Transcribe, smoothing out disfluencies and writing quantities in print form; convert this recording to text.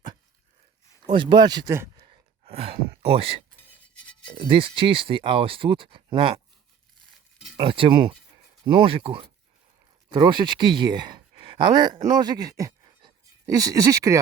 Ось бачите, ось диск чистий, а ось тут на цьому ножику трошечки є. Але ножик зішкря.